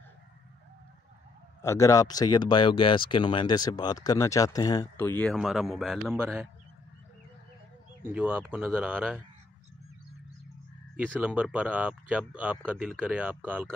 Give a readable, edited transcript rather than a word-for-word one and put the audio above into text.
अगर आप सैयद बायोगैस के नुमाइंदे से बात करना चाहते हैं तो ये हमारा मोबाइल नंबर है जो आपको नज़र आ रहा है। इस नंबर पर आप जब आपका दिल करे आप कॉल कर।